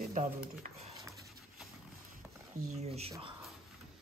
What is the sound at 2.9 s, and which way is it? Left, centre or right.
Speech, centre.